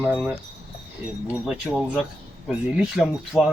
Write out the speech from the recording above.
Buradaki olacak özellikle mutfağın.